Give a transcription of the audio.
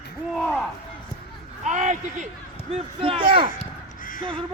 Во! Ай, таки! Не в центр! Що зробив?